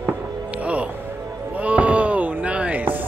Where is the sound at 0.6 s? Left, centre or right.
Centre.